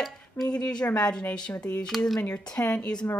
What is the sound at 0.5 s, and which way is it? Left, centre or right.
Speech, left.